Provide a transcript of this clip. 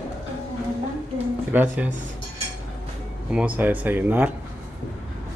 Gracias. Vamos a desayunar.